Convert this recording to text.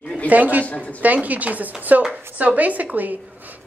Thank you, Jesus. So basically,